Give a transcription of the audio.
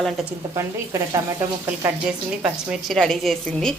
అంటే చింతపండు ఇక్కడ టమాటో ముక్కలు కట్ చేసింది, పచ్చిమిర్చి రెడీ చేసింది.